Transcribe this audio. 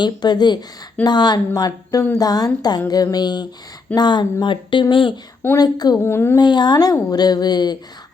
நினைப்பது நான் மட்டும்தான் தங்கமே. நான் மட்டுமே உனக்கு உண்மையான உறவு.